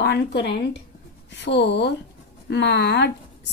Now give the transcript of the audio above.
Congruent 4 mod.